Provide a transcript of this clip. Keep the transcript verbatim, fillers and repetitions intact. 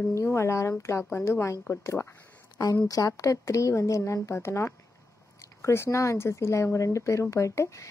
New alarm clock வந்து வாங்கி கொடுத்துருவா. And chapter three வந்து என்னன்னு பார்த்தோன்னா, கிருஷ்ணா அண்ட் சுசீலா இவங்க ரெண்டு பேரும் போயிட்டு.